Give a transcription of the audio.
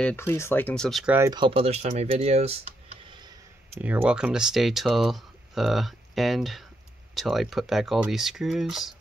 Please like and subscribe, help others find my videos. You're welcome to stay till the end, till I put back all these screws.